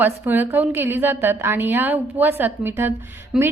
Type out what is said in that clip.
फळं खाऊन केली जातात आणि या उपवासात मीठ.